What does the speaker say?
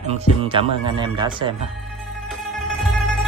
Em xin cảm ơn anh em đã xem ha.